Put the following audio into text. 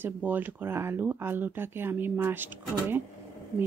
Boiled করা আলু, আলুটাকে আমি মাস্ট করে।